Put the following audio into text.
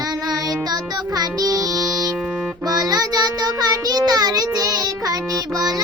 নয় তত খাঁটি। বলো যত খাঁটি তার চেয়ে খাঁটি, বলো।